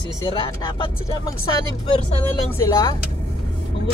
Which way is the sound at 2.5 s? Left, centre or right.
Centre.